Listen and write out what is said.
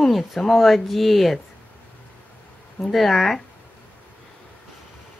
Умница, молодец. Да.